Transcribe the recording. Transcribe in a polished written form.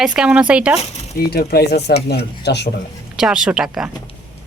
Price কেমন আছে এটা? এইটার প্রাইস আছে আপনার 400 টাকা। 400 টাকা।